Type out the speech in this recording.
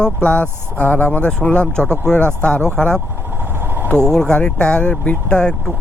plus আর আমাদের শুনলাম চটকপুরের রাস্তা আরও খারাপ, তো ওর গাড়ির টায়ারের বিটটা একটু